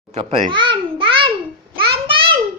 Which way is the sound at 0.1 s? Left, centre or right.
Right.